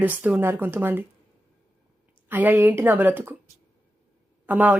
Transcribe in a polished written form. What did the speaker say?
ఏడుస్తూ ఉన్నారు కొంతమంది. అయ్యా ఏంటి నా బ్రతుకు, అమ్మా.